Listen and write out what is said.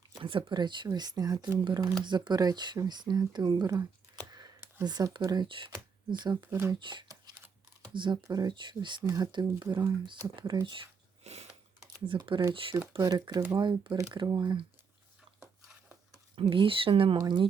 Заперечую, весь негатив убираю, заперечую, весь негатив убираю. Заперечую, заперечую, заперечую, весь негатив убираю, заперечую, заперечую, перекриваю, перекриваю. Більше нема.